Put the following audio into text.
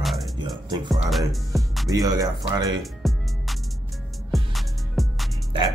Friday. Yeah, I think Friday. Video I got Friday. That